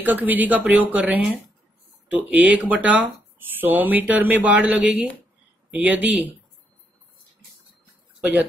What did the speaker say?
एकक विधि का प्रयोग कर रहे हैं तो 1/100 मीटर में बाड़ लगेगी। यदि 75।